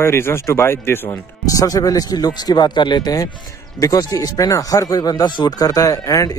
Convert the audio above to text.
Reasons to buy this one. सबसे पहले इसकी लुक्स की बात कर लेते हैं, because कि इस पे ना हर कोई बंदा सूट करता है एंड।